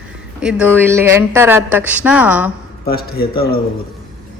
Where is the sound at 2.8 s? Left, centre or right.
Left.